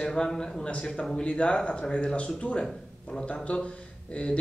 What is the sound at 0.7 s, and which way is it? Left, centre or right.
Speech, left.